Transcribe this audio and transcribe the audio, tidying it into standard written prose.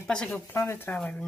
Parce que plan de travail bi.